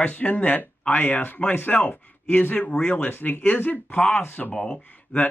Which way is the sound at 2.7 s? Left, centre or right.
Left.